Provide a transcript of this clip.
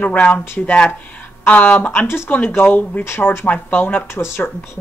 Around to that. I'm just going to go recharge my phone up to a certain point.